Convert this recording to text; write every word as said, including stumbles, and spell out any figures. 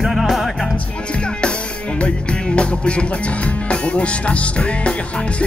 That I got. What you got? A lady luck, please let her. Almost I stay hot.